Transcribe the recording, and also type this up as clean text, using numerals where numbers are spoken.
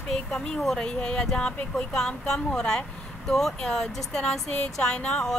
पे कमी हो रही है या जहाँ पे कोई काम कम हो रहा है, तो जिस तरह से चाइना और।